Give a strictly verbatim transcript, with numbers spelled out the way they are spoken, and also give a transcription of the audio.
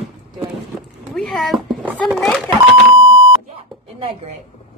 Doing? We have some makeup. Yeah, isn't that great?